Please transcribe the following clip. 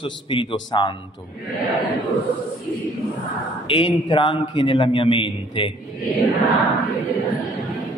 Spirito Santo, entra anche nella mia mente.